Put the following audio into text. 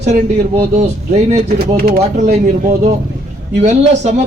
ಚರಂಡಿ ಇರ್ಬೋದು, ಡ್ರೈನೇಜ್ ಇರ್ಬೋದು, ವಾಟರ್ ಲೈನ್ ಇರ್ಬೋದು, ಇವೆಲ್ಲ.